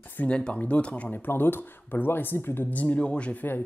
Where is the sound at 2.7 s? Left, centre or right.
Left.